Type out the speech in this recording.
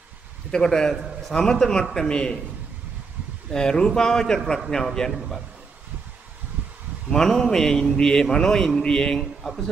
එතකොට සමත මට්ටමේ රූපාවචර ප්‍රඥාව කියන්නේ මොකක්ද? මනෝමය ඉන්ද්‍රියේ, මනෝ ඉන්ද්‍රියෙන් අකුසල.